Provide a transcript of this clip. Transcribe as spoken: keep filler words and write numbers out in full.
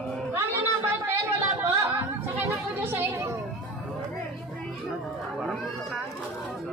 Ma'am, yung number ten, wala po. Sakay na po dyan sa inyo.